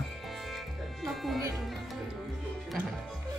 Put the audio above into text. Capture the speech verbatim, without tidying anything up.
나 고기 좀.